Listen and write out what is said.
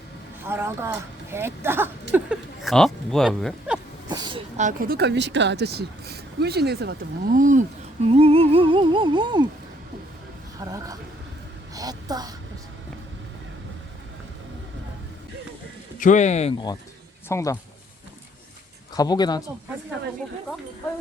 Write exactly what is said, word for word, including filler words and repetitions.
하라가 했다. 어? 뭐야 그게? 아, 고독한 미식가 아저씨. 문신에서 봤던 음, 음, 음, 음, 음. 하라가 했다. 교회인 것 같아. 성당. 가보긴 하자. 발이나 담궈볼까?